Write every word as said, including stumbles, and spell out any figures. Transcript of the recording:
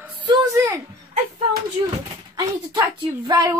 Susan, I found you. I need to talk to you right away.